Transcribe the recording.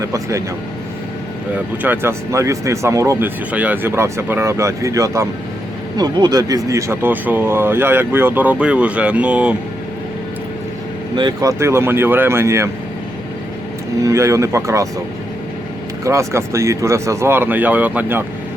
Не последня. Получається, навісний саморобний, що я зібрався переробляти. Відео там, ну, буде пізніше, то що я якби його доробив уже, ну, не хватило мені времени, я його не покрасив. Краска стоїть, вже все зварене, я його на днях.